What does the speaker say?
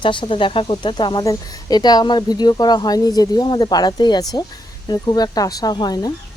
তার সাথে দেখা করতে। তো আমাদের এটা আমার ভিডিও করা হয়নি, যদিও আমাদের পাড়াতেই আছে, কিন্তু খুব একটা আসা হয় না।